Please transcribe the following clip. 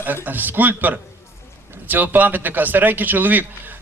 Скульптор цього пам'ятника, старенький чоловік.